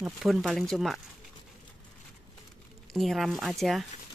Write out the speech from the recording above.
Ngebun paling cuma nyiram aja.